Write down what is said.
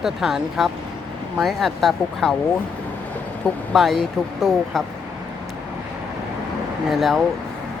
ตรฐานครับ ไม้อัดตาภูเขา ทุกใบทุกตู้ครับ ไงแล้ว